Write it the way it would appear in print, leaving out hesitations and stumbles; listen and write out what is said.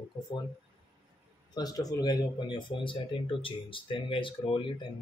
Pocophone. First of all guys, open your phone setting to change. Then guys, scroll it and